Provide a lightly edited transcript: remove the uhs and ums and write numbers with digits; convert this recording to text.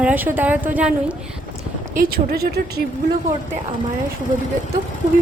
আসো তারা তো জানোই। এই ছোটো ছোটো ট্রিপগুলো করতে আমার আর শুভদীপের তো খুবই।